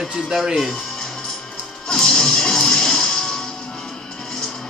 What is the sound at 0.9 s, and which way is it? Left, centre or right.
Music, centre.